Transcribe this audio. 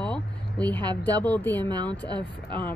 We have doubled the amount of